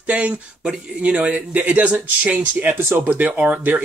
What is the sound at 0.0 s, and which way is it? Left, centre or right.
Speech, right.